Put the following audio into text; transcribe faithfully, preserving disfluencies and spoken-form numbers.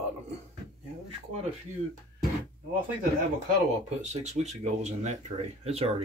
Bottom. Yeah, there's quite a few. Well, I think that avocado I put six weeks ago was in that tray. It's already